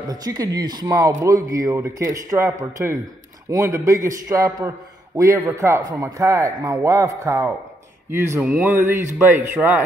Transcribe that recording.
But you could use small bluegill to catch striper too. One of the biggest striper we ever caught from a kayak, my wife caught using one of these baits right